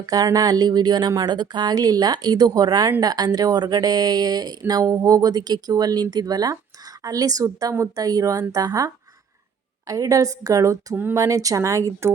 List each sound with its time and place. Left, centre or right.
0.0 s a woman's voice: right